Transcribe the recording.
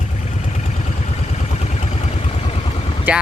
จ